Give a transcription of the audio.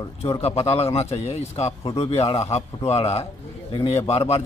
चोर का पता लगाना चाहिए। इसका फोटो भी आ रहा, हाफ फोटो आ रहा है, लेकिन ये बार बार।